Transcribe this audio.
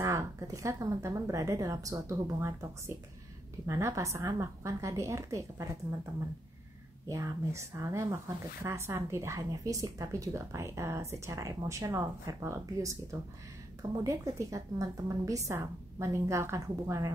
Ketika teman-teman berada dalam suatu hubungan toksik, di mana pasangan melakukan KDRT kepada teman-teman. Ya, misalnya melakukan kekerasan tidak hanya fisik tapi juga secara emosional, verbal abuse gitu. Kemudian ketika teman-teman bisa meninggalkan hubungan yang